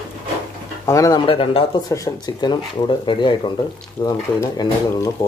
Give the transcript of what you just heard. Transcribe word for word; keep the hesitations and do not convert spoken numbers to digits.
അങ്ങനെ നമ്മുടെ രണ്ടാമത്തെ സെഷൻ ചിക്കനും ഇവിടെ റെഡി ആയിട്ടുണ്ട്. ഇത് നമുക്കിതിനെ എണ്ണയിൽ നിന്ന്.